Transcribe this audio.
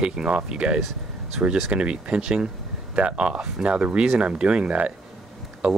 Taking off, you guys. So we're just going to be pinching that off. Now the reason I'm doing that,